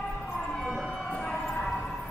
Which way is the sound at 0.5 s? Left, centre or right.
Centre.